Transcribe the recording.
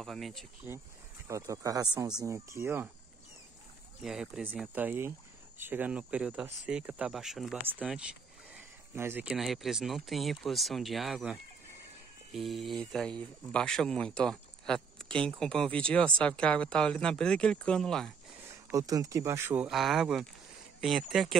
Novamente aqui, ó, tô com a raçãozinha aqui, ó. E a represinha tá aí. Chegando no período da seca, tá baixando bastante. Mas aqui na represa não tem reposição de água. E daí baixa muito, ó. Quem acompanha o vídeo, ó, sabe que a água tá ali na beira daquele cano lá. O tanto que baixou. A água vem até aqui.